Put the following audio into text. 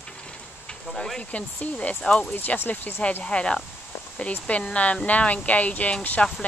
So if you can see this, oh, he's just lifted his head up, but he's been now engaging, shuffling.